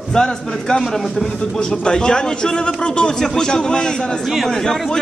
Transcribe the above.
Зараз перед камерами ти мені тут будеш Та я нічого не виправдовувався, я хочу вийти. Зараз Я хочу.